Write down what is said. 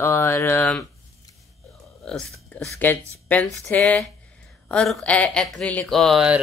और sketch pens थे और एक्रिलिक और।